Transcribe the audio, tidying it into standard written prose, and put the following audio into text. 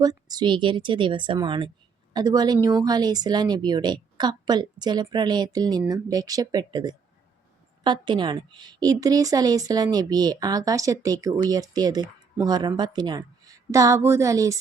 സ്വീകരിച്ച ദിവസമാണ്. അതുപോലെ നൂഹ് അലൈഹിസ്സലാം നബിയുടെ കപ്പൽ ജലപ്രളയത്തിൽ നിന്നും രക്ഷപ്പെട്ടത് 10-നാണ്. ഇദ്രീസ് അലൈഹിസ്സലാം നബിയെ ആകാശത്തേക്ക് ഉയർത്തിയത് മുഹറം 10-നാണ്. ദാവൂദ് അലൈഹി.